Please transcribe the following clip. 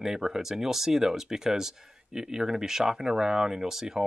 neighborhoods. And you'll see those because you're going to be shopping around and you'll see homes.